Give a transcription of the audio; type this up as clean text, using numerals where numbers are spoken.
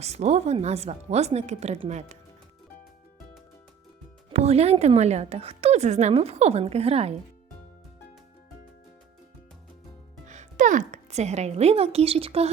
Слово, назва ознаки предмета. Погляньте, малята, хто це з нами в хованки грає? Так, це грайлива кішечка.